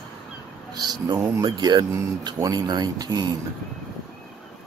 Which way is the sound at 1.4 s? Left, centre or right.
Right.